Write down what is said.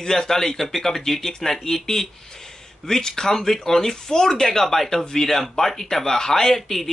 US dollar, you can pick up a GTX 980, which come with only 4 GB of VRAM, but it have a higher TDP.